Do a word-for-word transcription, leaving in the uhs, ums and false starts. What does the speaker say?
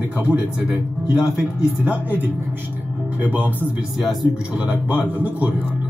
Kabul etse de hilafet istila edilmemişti ve bağımsız bir siyasi güç olarak varlığını koruyordu.